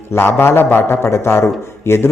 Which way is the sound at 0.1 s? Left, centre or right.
Left.